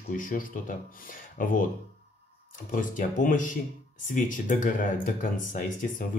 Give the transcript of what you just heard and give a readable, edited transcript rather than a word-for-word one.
Еще что-то. Вот. Просите о помощи. Свечи догорают до конца. Естественно, вы